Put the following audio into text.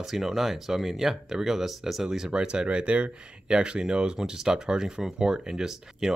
Note 9. So I mean, yeah, there we go. That's at least a bright side right there. It actually knows when to stop charging from a port and just, you know,